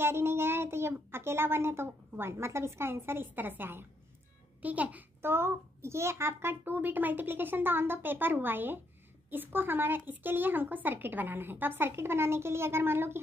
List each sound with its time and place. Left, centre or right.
0.0 s a child's voice: right
5.3 s speech: right